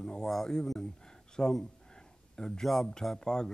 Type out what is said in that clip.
In a while, even in some job typography.